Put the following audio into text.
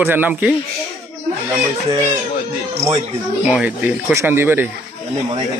নাম কি? নাম হইছে মহিউদ্দিন। মহিউদ্দিন, খোশকান্দি বাড়ি। মনে।